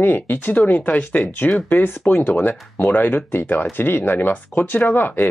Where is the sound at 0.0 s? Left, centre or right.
Left.